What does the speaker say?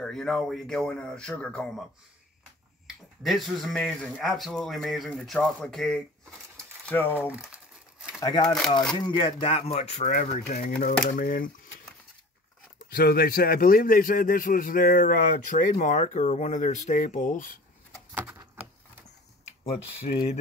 You know, where you go in a sugar coma. This was amazing. Absolutely amazing. The chocolate cake. So I got, didn't get that much for everything, you know what I mean? So they said, I believe they said this was their trademark or one of their staples. Let's see.